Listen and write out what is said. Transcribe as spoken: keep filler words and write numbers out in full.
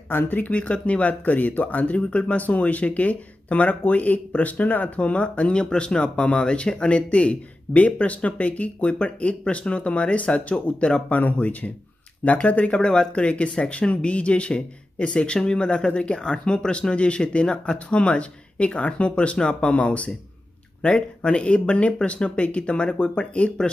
આંતરિક વિકલ્પની વાત કરીએ તો આંતરિક વિકલ્પમાં શું હોય છે કે તમારા કોઈ એક પ્રશ્નના અથવામાં અન્ય પ્રશ્ન આપવામાં આવે છે અને તે બે પ્રશ્ન પૈકી કોઈ પણ એક પ્રશ્નનો તમારે સાચો ઉત્તર આપવાનો હોય છે. દાખલા તરીકે આપણે વાત કરીએ કે સેક્શન બી જે છે એ સેક્શન બીમાં દાખલા તરીકે આઠમો પ્રશ્ન જે છે તેના અથવામાં જ એક આઠમો પ્રશ્ન આપવામાં આવશે, રાઈટ? અને એ બંને પ્રશ્ન પૈકી તમારે કોઈ પણ એક પ્રશ્ન